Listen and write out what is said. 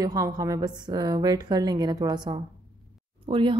खाम में बस वेट कर लेंगे ना थोड़ा सा। और यहाँ।